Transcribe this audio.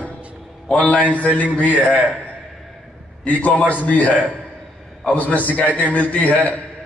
Online selling भी है, e commerce भी है। अब उसमें शिकायतें मिलती है।